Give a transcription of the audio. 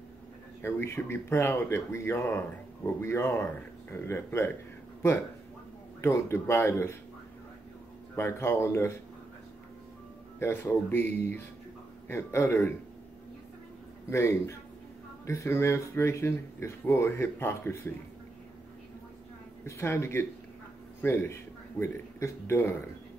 And we should be proud that we are what we are under that flag. But don't divide us by calling us SOBs and other names. This administration is full of hypocrisy. It's time to get finished with it. It's done.